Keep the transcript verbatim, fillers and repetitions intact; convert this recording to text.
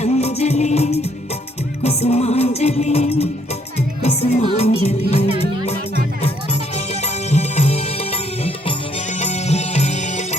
Anjali Kusumanjali Kusumanjali.